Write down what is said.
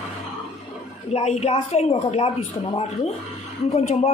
ఈ గ్లాస్తో ఇంకొక గ్లాస్ తీసుకున్నా వాటరు, ఇంకొంచెం.